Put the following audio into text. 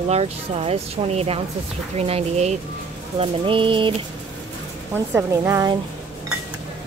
Large size, 28 ounces for $3.98. Lemonade, $1.79.